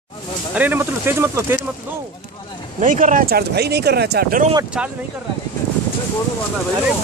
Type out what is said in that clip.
अरे नहीं मत लो, तेज मत लो, तेज मत लो। नहीं कर रहा है चार्ज भाई, नहीं कर रहा है चार्ज, डरो मत, चार्ज नहीं कर रहा है। अरे।